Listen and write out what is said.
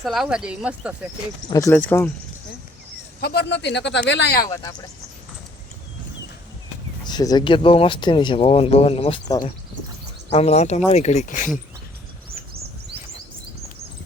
આવવા જેવી મસ્ત છે કેવી. એટલે જ કહું. ખબર નહોતી, નકર તો વેલા આવત આપણે. છે જગ્યા તો બહુ મસ્તીની છે, પવન બવન મસ્ત આવે. હમણાં આંટા મારી ઘડીક.